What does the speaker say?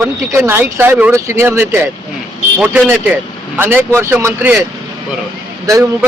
पण ठीक आहे, नाईक साहेब एवढे सिनियर नेते आहेत, मोठे नेते आहेत, अनेक वर्ष मंत्री आहेत. नवी मुंबई.